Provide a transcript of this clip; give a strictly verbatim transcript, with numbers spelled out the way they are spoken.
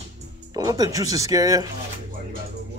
Don't let the juices scare you.